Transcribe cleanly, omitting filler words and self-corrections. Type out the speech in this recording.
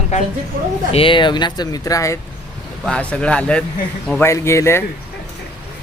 हे अविनाशचे मित्र आहेत. पहा, सगळं आलं, मोबाईल गेले.